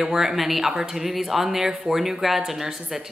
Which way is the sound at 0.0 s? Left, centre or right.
Centre.